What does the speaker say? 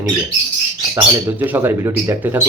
নিবে। তাহলে ধৈর্য সহকারে ভিডিওটি দেখতে থাকুন।